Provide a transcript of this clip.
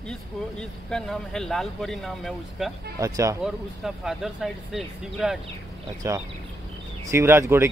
इसका नाम है लालपरी नाम है उसका। अच्छा। और उसका फादर साइड से शिवराज। अच्छा, शिवराज घोड़े।